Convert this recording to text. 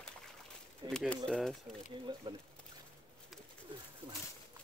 Pretty good size. แห้งแล้วบัดนี้.